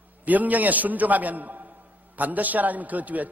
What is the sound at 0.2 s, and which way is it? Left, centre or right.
A man's voice, right.